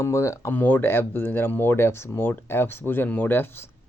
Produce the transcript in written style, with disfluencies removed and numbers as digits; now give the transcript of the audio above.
Mode app বুঝেন যারা, mode apps বুঝেন, মোড অ্যাপস।